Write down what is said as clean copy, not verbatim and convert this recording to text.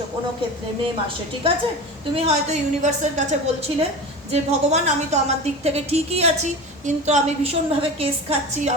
কোনো ক্ষেত্রে মে মাসে, ঠিক আছে? তুমি হয়তো ইউনিভার্সের কাছে বলছিলে যে ভগবান, আমি তো আমার দিক থেকে ঠিকই আছি, কিন্তু আমি ভীষণভাবে কেস খাচ্ছি।